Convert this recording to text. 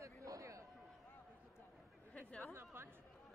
No? No punch?